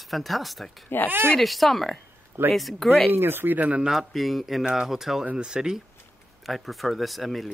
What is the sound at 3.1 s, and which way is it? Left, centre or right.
Speech, right.